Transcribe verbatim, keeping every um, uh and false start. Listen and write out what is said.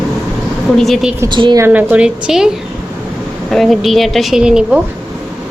কলিজা দিয়ে খিচুড়ি রান্না করেছি। আমি এখন ডিনারটা সেরে নিব।